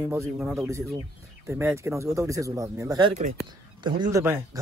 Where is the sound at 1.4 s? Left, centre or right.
Centre.